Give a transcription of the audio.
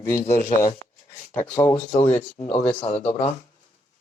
Widzę, że tak słabo chcę owiec, ale dobra.